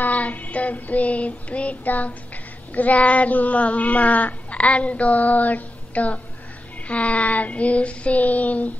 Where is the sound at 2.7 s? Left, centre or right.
Left.